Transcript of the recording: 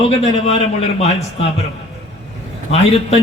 ലോക നിലവാരമുള്ളൊരു മഹൽ സ്ഥാപനം.